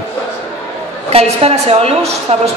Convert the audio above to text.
Καλησπέρα σε όλους. Θα